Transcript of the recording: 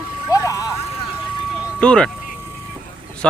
2 run.